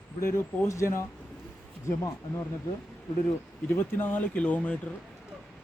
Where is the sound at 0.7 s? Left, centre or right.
Left.